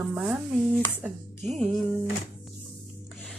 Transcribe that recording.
Mamis, again.